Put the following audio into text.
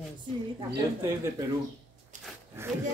Sí. Y este es de Perú.